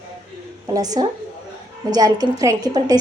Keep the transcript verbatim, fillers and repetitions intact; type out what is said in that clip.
पण असं म्हणजे आणखीन फ्रँकी पण टेस्ट.